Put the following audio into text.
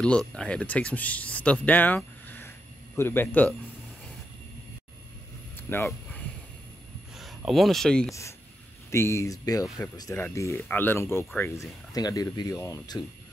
Look, I had to take some stuff down, put it back up. Now, I want to show you these bell peppers that I did. I let them go crazy. I think I did a video on them too.